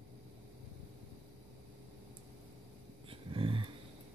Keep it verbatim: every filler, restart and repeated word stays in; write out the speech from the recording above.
Okay.